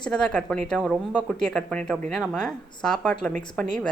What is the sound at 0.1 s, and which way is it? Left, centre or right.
Speech, centre.